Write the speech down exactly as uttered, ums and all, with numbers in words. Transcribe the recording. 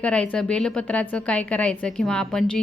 करायचं, बेलपत्राचं काय करायचं किंवा आपण जी.